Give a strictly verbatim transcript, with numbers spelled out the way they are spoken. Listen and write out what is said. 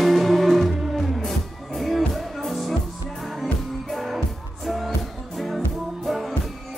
He wear no shoe shine, he got trouble.